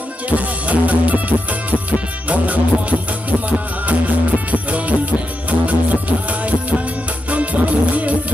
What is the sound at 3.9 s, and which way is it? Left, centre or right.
Music, right.